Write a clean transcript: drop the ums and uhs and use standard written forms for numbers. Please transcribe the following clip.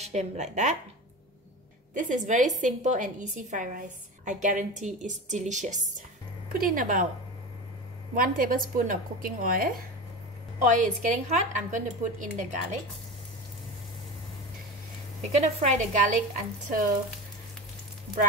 Them like that. This is very simple and easy fried rice. I guarantee it's delicious. Put in about 1 tablespoon of cooking oil. Oil is getting hot. I'm going to put in the garlic. We're going to fry the garlic until brown.